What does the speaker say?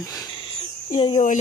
E aí, olha.